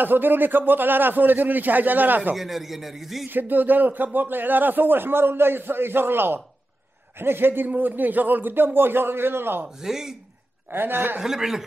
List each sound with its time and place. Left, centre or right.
0.0 s a man's voice: right
2.3 s a man's voice: centre
3.3 s speech: right
9.8 s a man's voice: centre
10.7 s speech: right
11.1 s a man's voice: centre